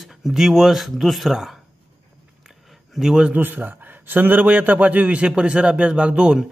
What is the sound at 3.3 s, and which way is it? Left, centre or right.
A man's voice, right.